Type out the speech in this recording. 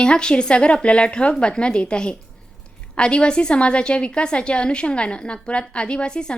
नेहा क्षीरसागर आपल्याला ठळक बातम्या देत आहे. आदिवासी समाजाच्या विकासाच्या अनुषंगानं नागपुरात आदिवासी.